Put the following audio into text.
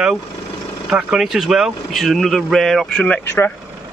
pack on it as well, which is another rare optional extra.